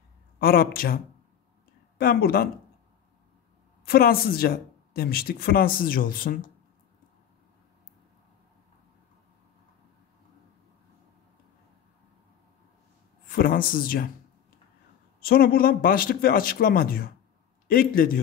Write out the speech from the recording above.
Arapça. Ben buradan Fransızca demiştik. Fransızca olsun. Fransızca. Sonra buradan başlık ve açıklama diyor. Ekle diyor.